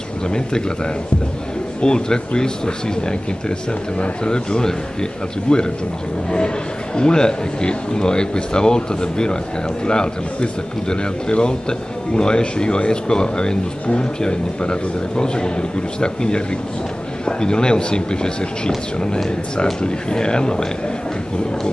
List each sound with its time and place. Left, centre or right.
0.3 s speech: centre
1.8 s speech: left
7.0 s speech: left
19.5 s speech: left